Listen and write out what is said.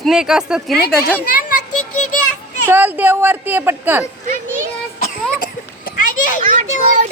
Snake असतात की नाही त्याच्यात? चल, देव वरती आहे, पटकन.